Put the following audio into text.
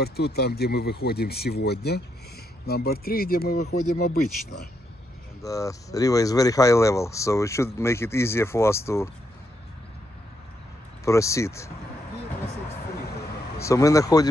Two, там, где мы выходим сегодня. Number 3, где мы выходим обычно. And the river is very high level, so it should make it easier for us to proceed. So мы находимся.